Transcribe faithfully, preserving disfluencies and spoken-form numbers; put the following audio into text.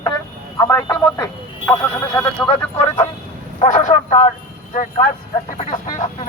আমরা ইতিমধ্যে প্রশাসনের সাথে যোগাযোগ করেছি। প্রশাসন তার যে কাজ অ্যাক্টিভিটিস তিনি।